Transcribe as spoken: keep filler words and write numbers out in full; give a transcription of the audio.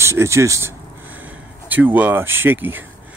It's just too uh, shaky.